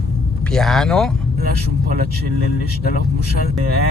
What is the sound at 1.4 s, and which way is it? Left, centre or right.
Speech, right.